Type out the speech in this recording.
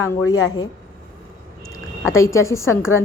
रांगोळी आहे. आता इथे अशी संक्रांत.